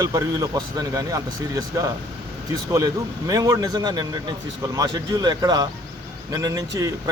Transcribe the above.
పరిధిలోకి వస్తుందని కానీ అంత సీరియస్గా తీసుకోలేదు. మేము కూడా నిజంగా నిన్నటి నుంచి తీసుకోవాలి. మా షెడ్యూల్లో ఎక్కడ నిన్న నుంచి.